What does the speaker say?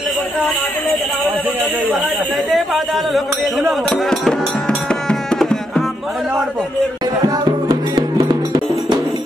పాదాల.